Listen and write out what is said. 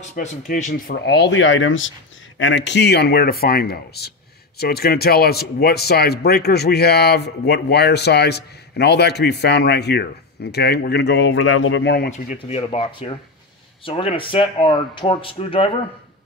Specifications for all the items and a key on where to find those. So it's going to tell us what size breakers we have, what wire size, and all that can be found right here. Okay, we're going to go over that a little bit more once we get to the other box here. So we're going to set our Torx screwdriver.